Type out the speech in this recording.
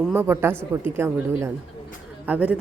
ഉമ്മ പൊട്ടാസ് പൊട്ടിക്കാൻ വിടൂലാണ്. അവർ.